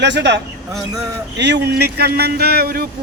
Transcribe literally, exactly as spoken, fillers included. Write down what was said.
ചേട്ടാ, ഈ ഉണ്ണിക്കണ്ണന്റെ ഒരു.